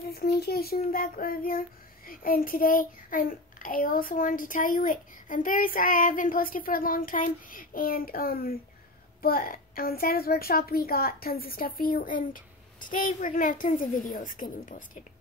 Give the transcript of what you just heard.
It's me, Jason, back with you, and today I also wanted to tell you it. I'm very sorry I haven't posted for a long time, and but on Santa's Workshop we got tons of stuff for you, and today we're gonna have tons of videos getting posted.